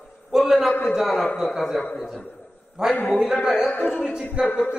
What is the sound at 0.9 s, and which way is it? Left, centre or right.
A man's voice, centre.